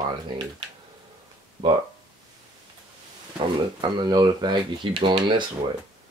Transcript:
Lot of things. But on the note of fact, you keep going this way.